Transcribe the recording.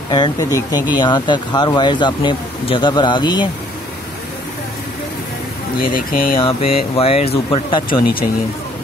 And पे देखते हैं कि यहाँ तक हर वायर्स अपने जगह पर आ गई है। ये देखें, यहाँ पे वायर्स ऊपर टच होनी चाहिए।